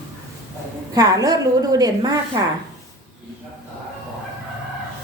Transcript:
ค่ะ เลิศหรูดูเด่นมากค่ะ